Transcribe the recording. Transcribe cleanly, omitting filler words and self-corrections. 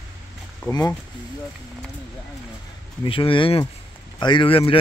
¿Cómo? Vivió hace millones de años. ¿Millones de años? Ahí lo voy a mirar.